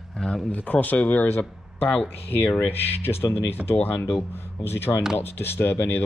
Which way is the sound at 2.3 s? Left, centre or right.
Left.